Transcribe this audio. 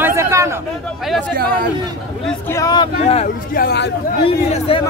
Inawezekana. Haiwezekani. Ulisikia wapi? Ulisikia wapi? Mimi nasema.